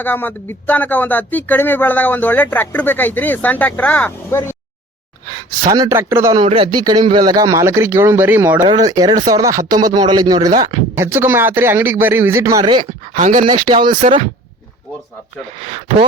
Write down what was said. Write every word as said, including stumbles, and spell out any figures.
ಮತ್ತು ಬಿತ್ತಾನಕ ಒಂದು ಅತಿ ಕಡಿಮೆ ಬೆಳೆದಾಗ ಒಂದು ಒಳ್ಳೆ ಟ್ರ್ಯಾಕ್ಟರ್ ಬೇಕಾಯ್ತ್ರಿ. ಸಣ್ಣ ಟ್ರ್ಯಾಕ್ಟ್ರ ಬರ್ರಿ. ಸಣ್ಣ ಟ್ರ್ಯಾಕ್ಟರ್ ಅದಾವ ನೋಡ್ರಿ, ಅತಿ ಕಡಿಮೆ ಬೆಲೆದಾಗ. ಮಾಲಕರಿಗೆ ಕೇಳೋಣ ಬರ್ರಿ. ಮಾಡಲ್ ಎರಡ್ ಸಾವಿರದ ಹತ್ತೊಂಬತ್ತು ಮಾಡಲ್ ಐತಿ ನೋಡ್ರಿ ಇದ. ಹೆಚ್ಚು ಕಮ್ಮಿ ಆತ್ರಿ, ಅಂಗಡಿಗೆ ಬರ್ರಿ, ವಿಸಿಟ್ ಮಾಡ್ರಿ. ಹಂಗ ನೆಕ್ಸ್ಟ್ ಯಾವ್ದು sir? Force orchard.